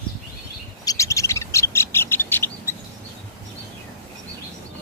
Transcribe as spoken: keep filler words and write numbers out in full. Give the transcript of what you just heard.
(no speech)